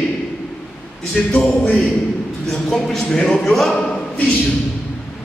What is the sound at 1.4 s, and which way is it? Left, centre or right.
Speech, left.